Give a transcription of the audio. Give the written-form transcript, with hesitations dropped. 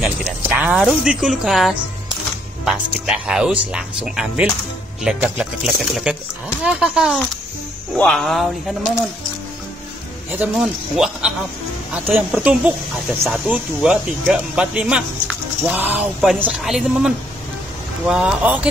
Tinggal kita taruh di kulkas. Pas kita haus langsung ambil. Glegek glegek glegek glegek. Wow, lihat teman-teman. Ya teman-teman. Wow, ada yang bertumpuk. Ada 1, 2, 3, 4, 5. Wow, banyak sekali teman-teman. Wah, oke.